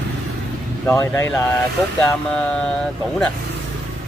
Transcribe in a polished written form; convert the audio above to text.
Rồi đây là cốt cam cũ nè.